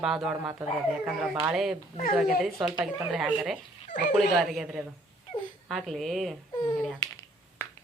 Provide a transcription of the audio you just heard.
ಭಾಳ ದೊಡ್ಡ ಮಾತದ್ರಿ ಅದು. ಯಾಕಂದ್ರೆ ಭಾಳ ಇದು ಆಗ್ಯದ್ರಿ. ಸ್ವಲ್ಪ ಆಗಿತ್ತಂದ್ರೆ ಹ್ಯಾಂಗಾರೆ ಬಕ್ಕುಳು ಇದು ಆಗ್ಯದ್ರಿ ಅದು. ಹಾಕ್ಲಿ, ಹಿಡಿ ಹಾಕು.